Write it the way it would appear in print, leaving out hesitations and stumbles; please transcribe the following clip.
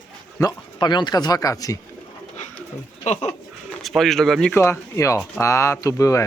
No, pamiątka z wakacji. Spojrzysz do gołębnika i o, a tu byłem.